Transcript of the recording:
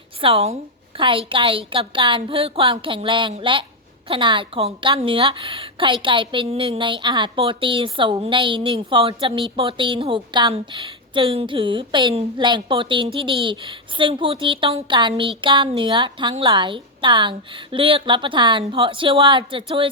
2. ไข่ไก่กับการเพิ่มความแข็งแรงและขนาดของกล้ามเนื้อ ไข่ไก่เป็นหนึ่งในอาหารโปรตีนสูงใน 1 ฟองจะมีโปรตีน 6 กรัม จึงถือเป็นแหล่งโปรตีนที่ดี ซึ่งผู้ที่ต้องการมีกล้ามเนื้อทั้งหลายต่างเลือกรับประทาน เพราะเชื่อว่าจะช่วย